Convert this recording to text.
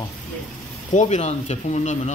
네. 고업이라는 제품을 넣으면.